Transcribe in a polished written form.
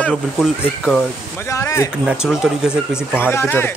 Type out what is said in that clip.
आप लोग बिल्कुल एक नेचुरल तरीके से किसी पहाड़ पे चढ़ते।